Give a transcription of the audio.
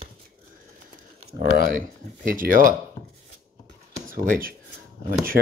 Or a Pidgeot. Switch. A